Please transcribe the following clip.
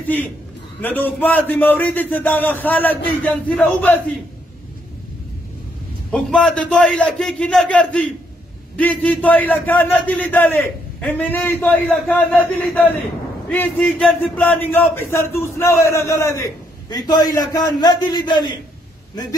نو د حکومت ذمهواري ده چې دغه خلک د ایجنسي نه وباسي. حکومت د دوی علاقې کې نه ګرځي، DC دوی علاقه نه دی لیدلې، MNA دوی علاقه نه دی لیدلې، AC ایجنسي پلانینګ آفیسر چې اوس نوی راغلی دی، دوی علاقه نه دی لیدلې. نو.